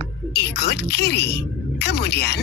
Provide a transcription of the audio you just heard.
Ikut kiri. Kemudian.